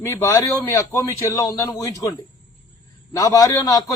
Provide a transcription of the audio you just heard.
మీ భార్యో మీ అక్కో మీ చెల్లో ఉందని ఊహించుకోండి. నా భార్య నా అక్కో.